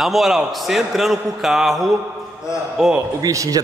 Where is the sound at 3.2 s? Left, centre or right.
Right.